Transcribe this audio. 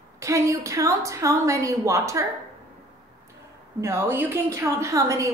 Can you count how many water? No, you can count how many